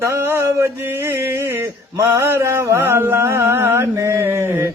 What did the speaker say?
માધવજી મારા વાલાને.